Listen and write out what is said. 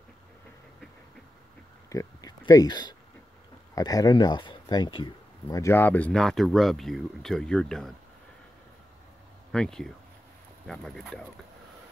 Get face. I've had enough. Thank you. My job is not to rub you until you're done. Thank you. Not my good dog.